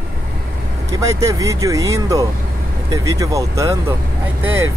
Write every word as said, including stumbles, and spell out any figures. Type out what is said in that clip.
Aqui vai ter vídeo indo, vai ter vídeo voltando, vai ter.